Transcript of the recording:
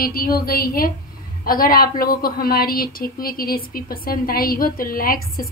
Ready हो गई है। अगर आप लोगों को हमारी ये ठेकुए की रेसिपी पसंद आई हो तो लाइक।